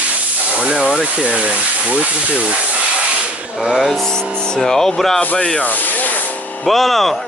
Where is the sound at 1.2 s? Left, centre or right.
Right.